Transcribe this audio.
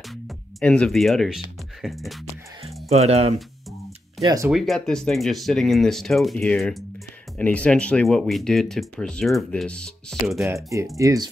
Ends of the udders. But yeah, so we've got this thing just sitting in this tote here, and essentially what we did to preserve this so that it is